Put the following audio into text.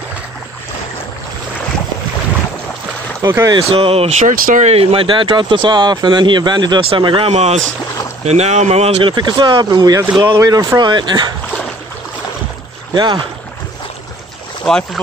Okay, so short story, my dad dropped us off and then he abandoned us at my grandma's. And now my mom's gonna pick us up and we have to go all the way to the front. Yeah. Life of a